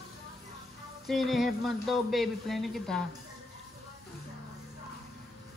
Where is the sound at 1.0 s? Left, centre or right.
Centre.